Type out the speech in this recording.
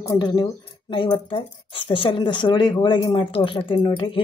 ಕೊಂಡ್ರಿ ನೀವು. ನಾ ಇವತ್ತು ಸ್ಪೆಷಲಿಂದ ಸುರುಳಿ ಹೋಳಿಗೆ ಮಾಡಿ ತೋರ್ಸ್ಲತ್ತೀನಿ ನೋಡಿರಿ.